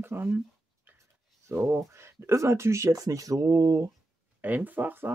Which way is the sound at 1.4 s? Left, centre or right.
Right.